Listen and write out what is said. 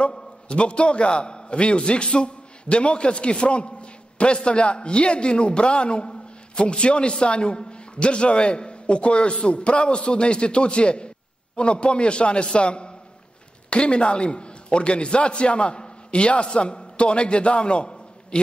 Zbog toga vi u ZIKS-u, Demokratski front predstavlja jedinu branu funkcionisanju države u kojoj su pravosudne institucije puno pomiješane sa kriminalnim organizacijama i ja sam to negdje davno i